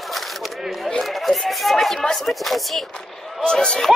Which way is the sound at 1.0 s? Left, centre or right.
Centre.